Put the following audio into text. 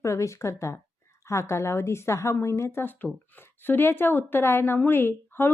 प्रवेश करतात. हा कालावधी 6 महिन्याचा असतो. सूर्याच्या उत्तरायणामुळे हळू.